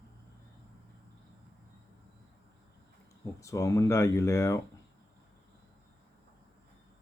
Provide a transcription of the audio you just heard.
62มันได้อยู่แล้ว